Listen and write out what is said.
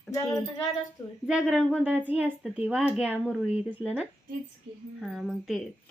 जागरण गाणं असतो. जागरण गोंधळाचं हे असतं ते वाघ्या मुरळी तसलं ना. तीच की. हा, मग ते.